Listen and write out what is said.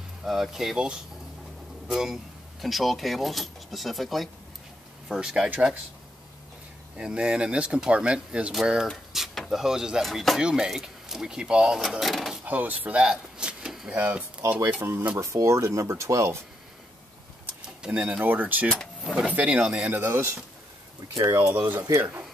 Cables, boom control cables specifically for Skytraxx. And then in this compartment is where the hoses that we do make, we keep all of the hose for that. We have all the way from number 4 to number 12. And then in order to put a fitting on the end of those, we carry all those up here.